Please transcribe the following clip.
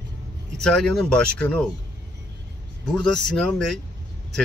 İtalya'nın başkanı oldu. Burada Sinan Bey